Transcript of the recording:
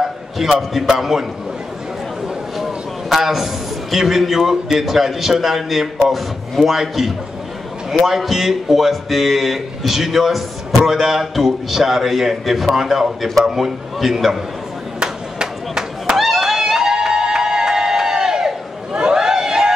King of the Bamun, has given you the traditional name of Mwaki. Mwaki was the junior brother to Sharayen, the founder of the Bamun Kingdom.